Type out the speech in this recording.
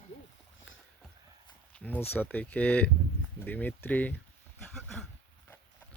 মুসা থেকে দিমিত্রি।